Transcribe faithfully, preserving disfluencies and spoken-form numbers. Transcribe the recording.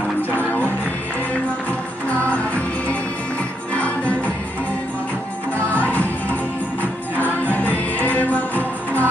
यांच्यावर घ्यावं.